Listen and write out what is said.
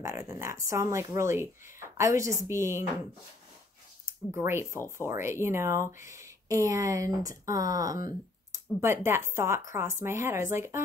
Better than that. So I'm like, really, I was just being grateful for it, you know? And, but that thought crossed my head. I was like,